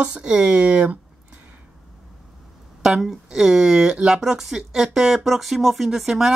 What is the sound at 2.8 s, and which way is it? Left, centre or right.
Speech, centre.